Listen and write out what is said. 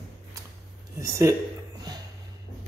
That's it.